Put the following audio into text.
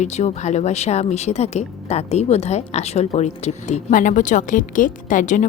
ভালোবাসা মিশে থাকে, তাতেই বোধহয় আসল পরিতৃপ্তি। বানাবো চকলেট কেক, তার জন্য।